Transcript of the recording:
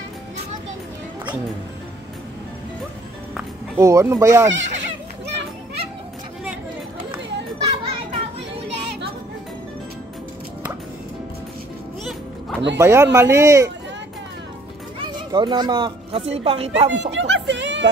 Nakaganyan. Oh, ano ba yan? Ulit, ulit. Bawal, bawal ulit. Ano ba yan? Mali! Ikaw na, kasi ipakita mo. Kasi!